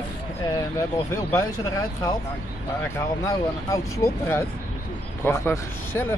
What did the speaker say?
En we hebben al veel buizen eruit gehaald. Maar ik haal nu een oud slot eruit. Prachtig. Ja, zelf.